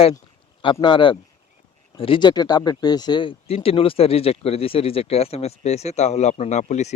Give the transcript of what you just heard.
আপনার rejected update পেয়েছে, তিনটি নুলস্তা রিজেক্ট করে দিয়েছে, রিজেক্টেড SMS পেয়েছে, তাহলে আপনার নাপোলি।